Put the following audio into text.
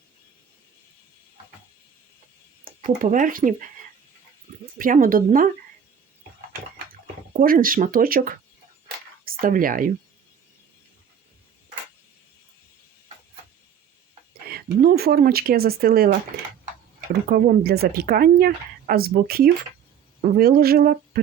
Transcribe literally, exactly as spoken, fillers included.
По поверхні, прямо до дна, кожен шматочок вставляю. Дно формочки я застелила рукавом для запікання, а з боків виложила.